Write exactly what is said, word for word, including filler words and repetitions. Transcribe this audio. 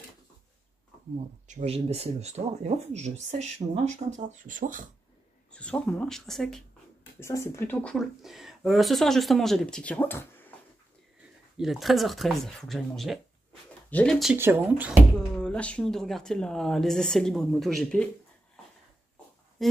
Voilà. Tu vois, j'ai baissé le store et voilà, je sèche mon linge comme ça. Ce soir, ce soir, mon linge sera sec. Et ça, c'est plutôt cool. Euh, ce soir, justement, j'ai les petits qui rentrent. Il est treize heures treize, il faut que j'aille manger. J'ai les petits qui rentrent. Euh, là, je finis de regarder la, les essais libres de MotoGP.